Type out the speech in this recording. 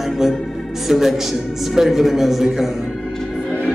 With selections. Pray for them as they come.